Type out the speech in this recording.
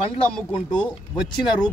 పండ్లు అమ్ముకుంటూ వచ్చిన.